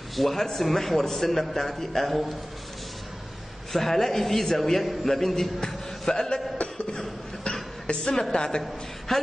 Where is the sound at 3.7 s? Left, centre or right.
Centre.